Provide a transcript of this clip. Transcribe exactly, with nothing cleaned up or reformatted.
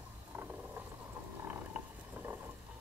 (no speech)